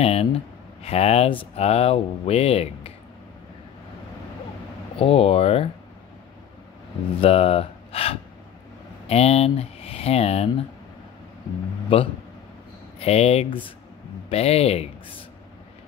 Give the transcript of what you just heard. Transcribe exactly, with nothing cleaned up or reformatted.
Hen has a wig. Or the H N hen B eggs bags.